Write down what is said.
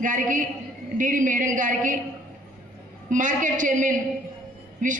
గారికి, DD madam గారికి, market chairman.